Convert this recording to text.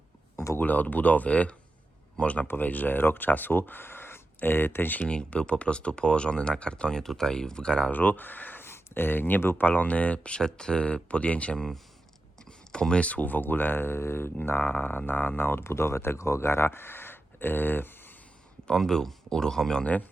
W ogóle odbudowy, można powiedzieć, że rok czasu. Ten silnik był po prostu położony na kartonie tutaj w garażu. Nie był palony przed podjęciem pomysłu w ogóle na odbudowę tego ogara. On był uruchomiony.